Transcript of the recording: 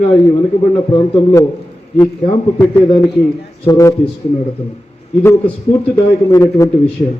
ఈ వెనుకబడిన ప్రాంతంలో ఈ క్యాంపు పెట్టేదానికి చొరవ తీసుకున్నాడు అతను. ఇది ఒక స్ఫూర్తిదాయకమైనటువంటి విషయం.